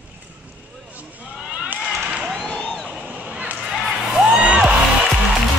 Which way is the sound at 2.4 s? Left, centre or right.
Left.